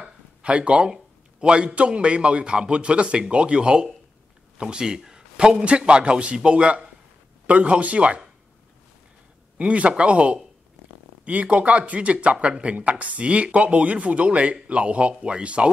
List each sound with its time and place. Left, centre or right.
0.0 s a sound: right
1.4 s speech: centre
9.6 s speech: right